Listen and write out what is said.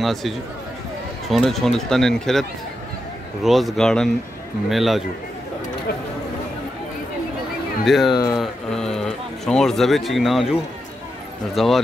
ང་སི་ཆོང་རེ་ཆོང་རེ་ལྟ་ནན་ཁྱེར་རེད། རོዝ་གར་ཌན་མེ་ལ་ཇུ། འདི་ཆོང་བར་ཟ་བའི་ཅིག་ནང་ཇུ། ཟ་བ།